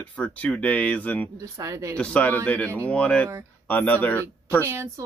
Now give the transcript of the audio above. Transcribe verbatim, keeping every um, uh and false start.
For two days and decided they didn't want decided they didn't want it. Another person canceled.